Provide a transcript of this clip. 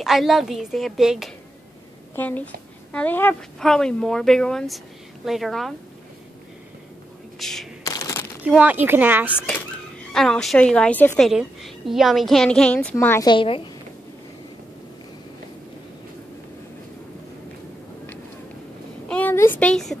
I love these. They have big candies. Now they have probably more bigger ones later on. Which if you want, you can ask, and I'll show you guys if they do. Yummy candy canes, my favorite. And this basically